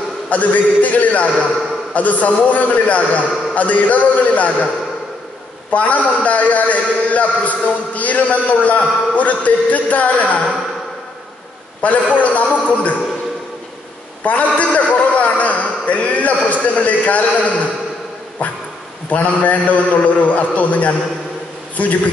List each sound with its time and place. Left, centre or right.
0.3 s a man's voice: left
5.7 s a man's voice: left
11.8 s a man's voice: left
14.2 s a man's voice: left
19.0 s a man's voice: left